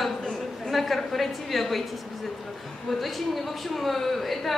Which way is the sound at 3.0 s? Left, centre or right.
Centre.